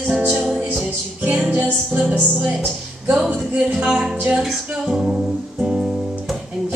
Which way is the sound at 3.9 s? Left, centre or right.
Right.